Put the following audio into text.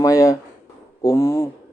Maya.